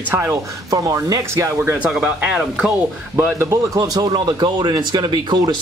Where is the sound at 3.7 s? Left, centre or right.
Right.